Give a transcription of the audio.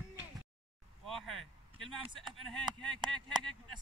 واحد، كل ما عم سقف أنا هيك هيك هيك هيك هيك.